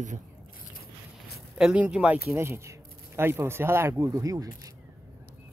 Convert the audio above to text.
É lindo demais aqui, né, gente? Aí pra você, a largura do rio, gente.